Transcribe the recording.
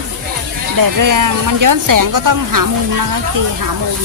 แดดแรงมันย้อนแสงก็ต้องหามุมนะคะคือหามุม